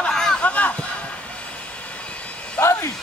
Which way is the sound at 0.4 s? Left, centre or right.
Left.